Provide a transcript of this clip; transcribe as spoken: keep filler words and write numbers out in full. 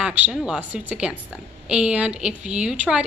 Action lawsuits against them. And if you tried